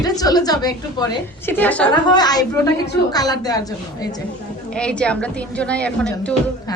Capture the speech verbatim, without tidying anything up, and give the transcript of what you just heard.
এটা চলে যাবে একটু পরে। এটা করা হয় আইব্রোটাকে একটু কালার দেওয়ার জন্য। এই যে এই যে আমরা তিনজনাই এখন একটু।